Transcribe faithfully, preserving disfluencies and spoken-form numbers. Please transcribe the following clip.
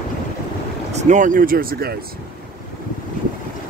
It's Newark, New Jersey, guys.